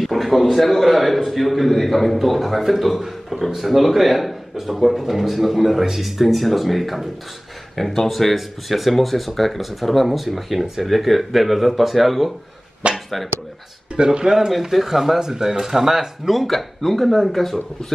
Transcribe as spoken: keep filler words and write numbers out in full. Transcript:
Porque cuando sea algo grave, pues quiero que el medicamento haga efecto. Porque aunque ustedes no lo crean, nuestro cuerpo también va haciendo como una resistencia a los medicamentos. Entonces, pues si hacemos eso cada que nos enfermamos, imagínense, el día que de verdad pase algo, vamos a estar en problemas. Pero claramente jamás, Deltadianos, jamás, nunca, nunca me hagan caso. Ustedes